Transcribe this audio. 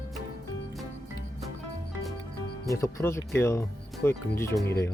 이 녀석 풀어줄게요. 포획 금지종이래요.